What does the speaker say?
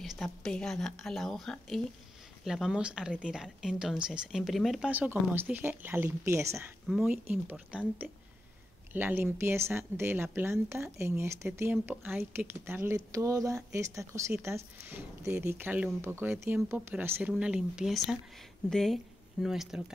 Está pegada a la hoja y la vamos a retirar. Entonces, en primer paso, como os dije, la limpieza. Muy importante, la limpieza de la planta en este tiempo. Hay que quitarle todas estas cositas, dedicarle un poco de tiempo, pero hacer una limpieza de nuestro